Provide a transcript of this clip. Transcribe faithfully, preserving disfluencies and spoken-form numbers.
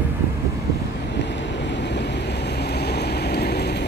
(no speech)